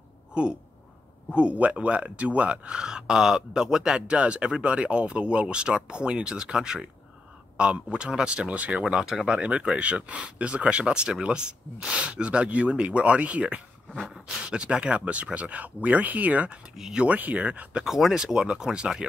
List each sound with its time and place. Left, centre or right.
0.3 s speech: right
8.8 s speech: centre
9.4 s speech: right
17.8 s speech: centre